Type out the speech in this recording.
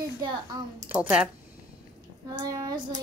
The Pull tab. There was like.